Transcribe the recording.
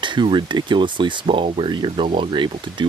too ridiculously small where you're no longer able to do